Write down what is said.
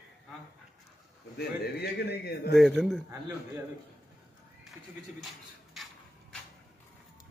ہاں۔ دیندے وی اے کہ نہیں کسے؟ دے دیندے۔ ہاں، لیاؤندے آ، ویکھیں۔ پچھے، پچھے، پچھے، پچھے۔